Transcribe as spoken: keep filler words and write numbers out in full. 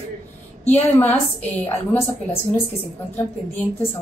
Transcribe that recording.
Y además eh, algunas apelaciones que se encuentran pendientes.